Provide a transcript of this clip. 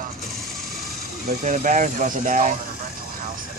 Looks like the battery's about to die.